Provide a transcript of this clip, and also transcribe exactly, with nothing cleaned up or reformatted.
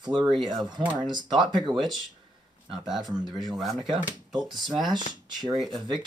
Flurry of Horns, Thoughtpicker Witch, not bad from the original Ravnica, Built to Smash, Chariot of Victory.